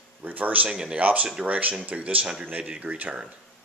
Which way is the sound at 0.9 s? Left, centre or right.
Right.